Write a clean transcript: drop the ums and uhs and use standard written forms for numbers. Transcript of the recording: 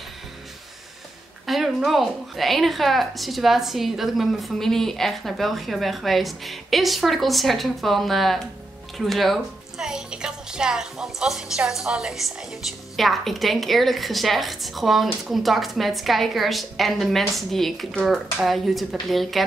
I don't know. De enige situatie dat ik met mijn familie echt naar België ben geweest is voor de concerten van Clouseau. Hi, ik had een vraag, want wat vind je nou het allerleukste aan YouTube? Ja, ik denk eerlijk gezegd gewoon het contact met kijkers en de mensen die ik door YouTube heb leren kennen.